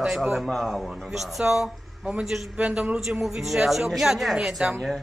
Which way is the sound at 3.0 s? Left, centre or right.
Centre.